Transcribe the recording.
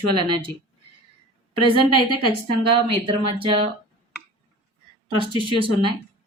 Energy. Present అయితే ఖచ్చితంగా మీ ఇద్దరి మధ్య ట్రస్ట్ ఇష్యూస్ ఉన్నాయి.